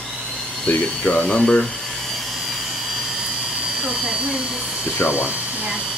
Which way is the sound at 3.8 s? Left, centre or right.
Centre.